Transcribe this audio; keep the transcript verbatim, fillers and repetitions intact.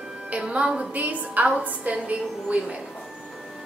Among these outstanding women.